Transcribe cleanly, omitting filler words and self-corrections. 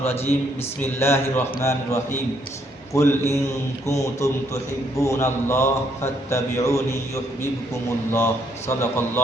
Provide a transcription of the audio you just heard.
রাজিম। বিসমিল্লাহির রহমানির রহিম। কুল ইন কুনতুম তুহিব্বুনাল্লাহ ফাত্তাবিউনি ইউহিব্বুকুমুল্লাহ। সাদাকাল্লাহ।